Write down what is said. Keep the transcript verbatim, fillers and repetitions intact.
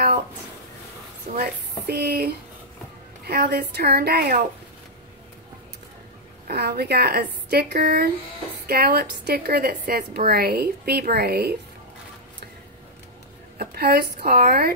Out. So let's see how this turned out. Uh, we got a sticker, scallop sticker that says brave, be brave. A postcard.